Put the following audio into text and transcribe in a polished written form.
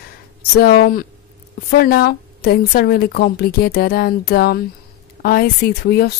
So for now, things are really complicated, and I see Three of